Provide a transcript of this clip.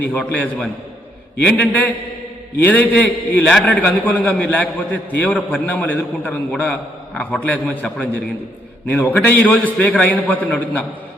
ఈ హోటల్ యజమాని. ఏంటంటే ఏదైతే ఈ లాటరైట్కి అనుకూలంగా మీరు లేకపోతే తీవ్ర పరిణామాలు ఎదుర్కొంటారని కూడా ఆ హోటల్ యజమాని చెప్పడం జరిగింది. నేను ఒకటే ఈ రోజు స్పీకర్ అయ్యన్న పాత్రని అడుగుతున్నా.